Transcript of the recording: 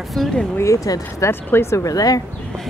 Food, and we ate at that place over there.